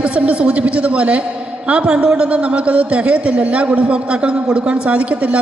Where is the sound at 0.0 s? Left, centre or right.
Right.